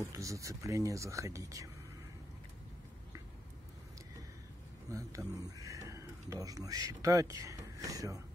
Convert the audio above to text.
Зацепление заходить. Да, там должно считать. Все.